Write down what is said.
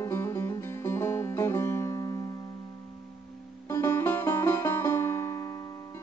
(no speech)